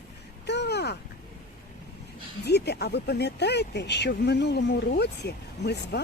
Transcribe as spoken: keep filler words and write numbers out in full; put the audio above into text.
Так. Діти, а ви пам'ятаєте, що в минулому році ми з вами